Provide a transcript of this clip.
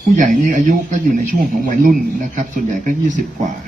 ผู้ใหญ่นี่อายุก็อยู่ในช่วงของวัยรุ่นนะครับ ส่วนใหญ่ก็ 20 กว่า